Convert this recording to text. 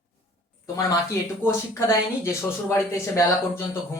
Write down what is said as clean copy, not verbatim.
তোমার মা কি এটুকুও শিক্ষা দেয়নি যে শ্বশুর বাড়িতে এসে বেলা পর্যন্ত ঘুম?